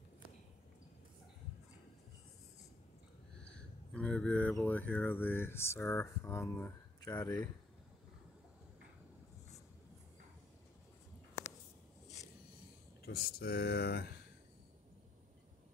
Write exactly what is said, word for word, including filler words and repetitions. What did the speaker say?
You may be able to hear the surf on the jetty. Just a uh,